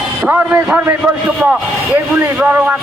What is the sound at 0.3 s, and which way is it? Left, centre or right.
Speech, centre.